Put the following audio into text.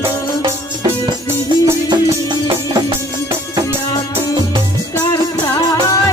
আমি কার।